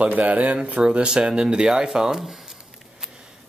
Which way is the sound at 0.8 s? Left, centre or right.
Centre.